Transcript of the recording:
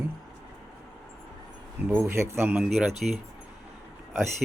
बघू शकता मंदिराची अशी.